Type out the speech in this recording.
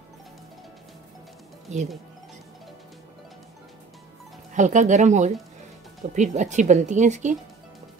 ये देखिए, हल्का गर्म हो तो फिर अच्छी बनती हैं इसकी।